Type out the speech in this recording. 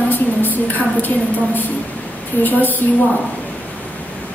相信的是看不见的东西，比如说希望。